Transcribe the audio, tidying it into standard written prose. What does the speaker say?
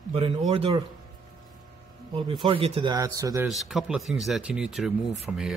But in order, well, before I get to that, so there's a couple of things that you need to remove from here.